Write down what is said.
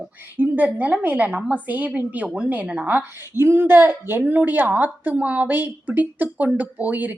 இந்த நிலைமையில நம்ம செய்ய வேண்டிய ஒண்ணு என்னன்னா, இந்த என்னுடைய ஆத்துமாவை பிடித்து கொண்டு போயிருக்கிற.